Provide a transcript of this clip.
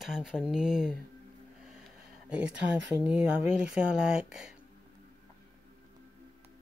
Time for new. It is time for new. I really feel like.